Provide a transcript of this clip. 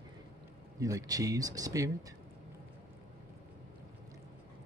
You like cheese, Spirit?